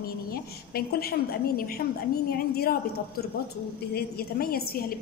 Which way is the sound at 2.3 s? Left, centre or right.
Left.